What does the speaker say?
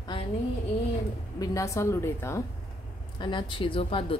आनी ही भिंडासोल उडयता आनी आतां शिजोवपाक.